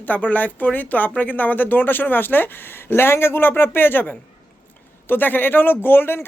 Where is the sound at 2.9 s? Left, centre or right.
Left.